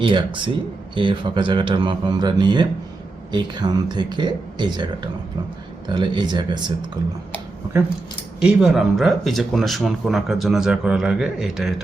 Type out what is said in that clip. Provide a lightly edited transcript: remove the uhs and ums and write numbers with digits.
এই আঁকছি, এই ফাঁকা জায়গাটার মাপ আমরা নিয়ে এইখান থেকে এই জায়গাটা মাপলাম, তাহলে এই জায়গায় সেট করলাম। ওকে, এইবার আমরা এই যে কোণের সমান কোণ আঁকার জন্য যা করা লাগে এটা এটা।